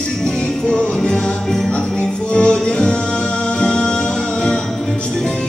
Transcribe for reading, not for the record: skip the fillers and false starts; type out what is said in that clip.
Τη φωλιά, αχ τη φωλιά.